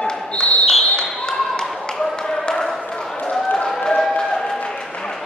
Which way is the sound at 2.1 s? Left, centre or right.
Centre.